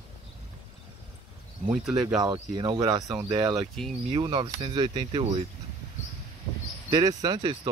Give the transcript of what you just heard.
Muito legal aqui, a inauguração dela aqui em 1988. Interessante a história.